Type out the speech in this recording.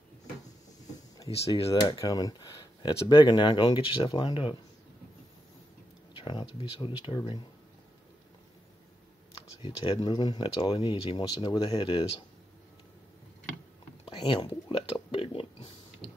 He sees that coming. It's a big one now. Go and get yourself lined up. Try not to be so disturbing. See its head moving? That's all he needs. He wants to know where the head is. Bam! Ooh, that's a big one.